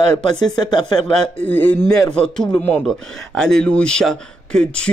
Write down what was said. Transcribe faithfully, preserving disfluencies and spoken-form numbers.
Parce que cette affaire-là énerve tout le monde. Alléluia. Que Dieu